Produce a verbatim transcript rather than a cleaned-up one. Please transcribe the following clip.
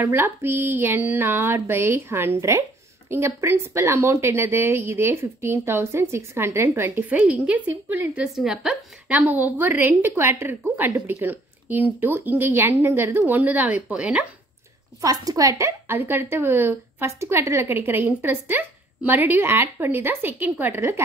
Formula P N R by hundred. இங்கே principal amount என்னது? இதே fifteen thousand six hundred twenty five. இங்கே simple இன்ட்ரெஸ்ட்டுங்க. அப்போ நம்ம ஒவ்வொரு ரெண்டு குவார்ட்டருக்கும் கண்டுபிடிக்கணும். இன்டூ இங்கே என்னங்கிறது ஒன்று தான் வைப்போம். ஏன்னா ஃபஸ்ட் குவார்ட்டர், அதுக்கடுத்து ஃபஸ்ட் குவார்ட்டரில் கிடைக்கிற இன்ட்ரெஸ்ட்டு மறுபடியும் ஆட் பண்ணி தான் செகண்ட் குவார்ட்டரில்.